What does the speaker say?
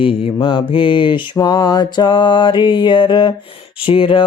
ಭೀಮ ಭೀಷ್ಮಾಚಾರ್ಯರ ಶಿರ.